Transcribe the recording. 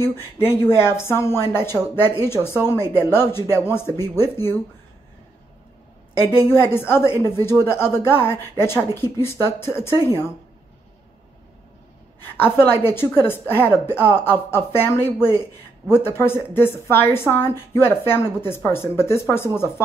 You. Then you have someone that is your soulmate, that loves you, that wants to be with you. And then you had this other individual, the other guy, that tried to keep you stuck to him. I feel like that you could have had a family with the person, this fire sign. You had a family with this person, but this person was a